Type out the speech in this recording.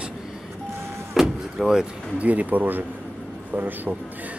Закрывает двери порожек. Хорошо.